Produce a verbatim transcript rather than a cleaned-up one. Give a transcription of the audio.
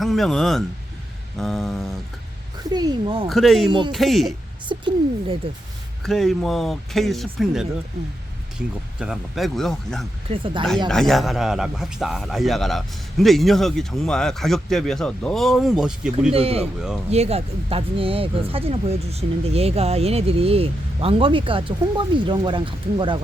학명은 어, 크레이머 크레이머 K. 스핀 레드. 크레이머 K 스핀 레드. 응. 긴 거 복잡한 거 빼고요. 그냥 그래서 나이아가라. 나이아가라라고 합시다. 나이아가라. 근데 이 녀석이 정말 가격 대비해서 너무 멋있게 물이 근데 들더라고요. 얘가 나중에 그 음. 사진을 보여주시는데 얘가 얘네들이 왕거미과 같이 홍거미 이런 거랑 같은 거라고.